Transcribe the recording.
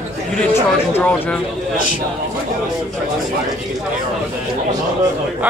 You didn't charge and draw, Joe. All